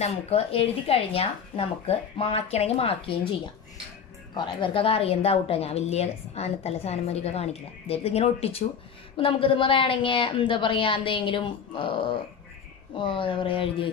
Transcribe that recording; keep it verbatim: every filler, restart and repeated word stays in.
നമുക്ക് എഴുതി കഴിഞ്ഞാൽ നമുക്ക് മായ്ക്കണമെങ്കിൽ മായ്ക്കുകയും ചെയ്യാം. കുറേ പേർക്കൊക്കെ അറിയണ്ടാവും കേട്ടോ, ഞാൻ വലിയ ആനത്തല സാധനം മാതിരിയൊക്കെ കാണിക്കില്ല. ഇതിങ്ങനെ ഒട്ടിച്ചു. നമുക്കിത് വേണമെങ്കിൽ എന്താ പറയുക, എന്തെങ്കിലും എന്താ പറയുക എഴുതി.